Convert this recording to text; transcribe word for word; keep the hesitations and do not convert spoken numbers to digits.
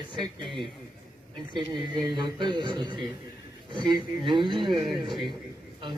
चर्चा केली आणि ते निर्णय लवकरच होतील. सीट निवडून आणायची.